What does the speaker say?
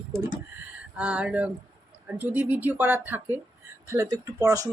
করি। আর যদি ভিডিও করার থাকে তাহলে তো একটু পড়াশোনা।